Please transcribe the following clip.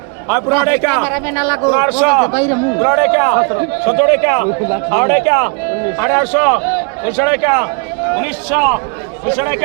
আর 15 টাকা, 1500, 15 টাকা, 17 টাকা, 18 টাকা, 1800, 1900 টাকা, 1900, 1900 টাকা।